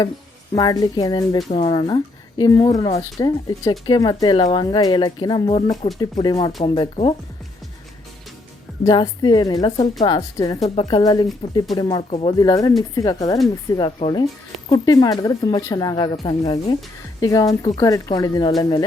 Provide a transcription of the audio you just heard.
ಮಾಡಲಿಕ್ಕೆ ಏನೇನು ಬೇಕು ನೋಡೋಣ. ಈ ಮೂರೂ ಅಷ್ಟೇ, ಈ ಚಕ್ಕೆ ಮತ್ತು ಲವಂಗ, ಏಲಕ್ಕಿನ ಮೂರನ್ನೂ ಕುಟ್ಟಿ ಪುಡಿ ಮಾಡ್ಕೊಬೇಕು. ಜಾಸ್ತಿ ಏನಿಲ್ಲ, ಸ್ವಲ್ಪ ಅಷ್ಟೇ. ಸ್ವಲ್ಪ ಕಲ್ಲಲ್ಲಿ ಹಿಂಗೆ ಪುಟ್ಟಿ ಪುಡಿ ಮಾಡ್ಕೊಬೋದು, ಇಲ್ಲಾಂದರೆ ಮಿಕ್ಸಿಗೆ ಹಾಕೋದಾದ್ರೆ ಮಿಕ್ಸಿಗೆ ಹಾಕ್ಕೊಳ್ಳಿ. ಕುಟ್ಟಿ ಮಾಡಿದ್ರೆ ತುಂಬ ಚೆನ್ನಾಗಾಗುತ್ತೆ. ಹಾಗಾಗಿ ಈಗ ಒಂದು ಕುಕ್ಕರ್ ಇಟ್ಕೊಂಡಿದ್ದೀನಿ ಒಲೆ ಮೇಲೆ.